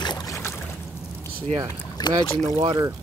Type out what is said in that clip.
So yeah, imagine the water.